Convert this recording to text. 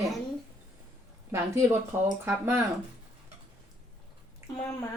บางที่รถเขาขับมา Mamma.